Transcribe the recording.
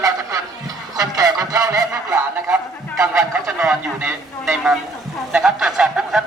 เราจะเป็นคนแก่คนเฒ่าและลูกหลานนะครับกลางวันเขาจะนอนอยู่ในมุ้งนะครับตรวจสอบมุ้งท่าน